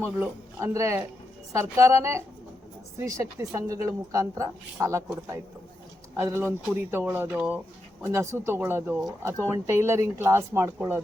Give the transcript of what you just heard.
ಮಗಳು ಅಂದರೆ ಸರ್ಕಾರನೇ ಸ್ತ್ರೀ ಶಕ್ತಿ ಸಂಘಗಳ ಮುಖಾಂತರ ಸಾಲ ಕೊಡ್ತಾಯಿತ್ತು. ಅದರಲ್ಲಿ ಒಂದು ಕುರಿ ತೊಗೊಳ್ಳೋದು, ಒಂದು ಹಸು ತೊಗೊಳ್ಳೋದು, ಅಥವಾ ಒಂದು ಟೈಲರಿಂಗ್ ಕ್ಲಾಸ್ ಮಾಡ್ಕೊಳ್ಳೋದು.